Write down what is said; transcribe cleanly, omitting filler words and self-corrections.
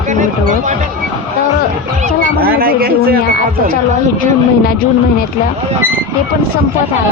किलोमीटरवर. तर चला म्हणलं भेट देऊन या. आता चालू आहे जून महिना, जून महिन्यातला हे पण संपत आला.